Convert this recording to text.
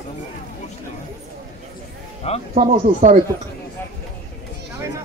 Това може да остане тук.